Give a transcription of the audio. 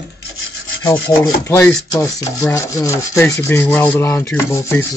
Help hold it in place, plus the spacer being welded onto both pieces.